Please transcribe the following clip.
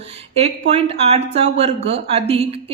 1.8चा वर्ग अधिक.